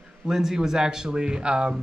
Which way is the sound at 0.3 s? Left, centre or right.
Centre.